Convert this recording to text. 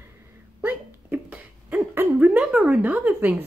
Like, and remember another thing.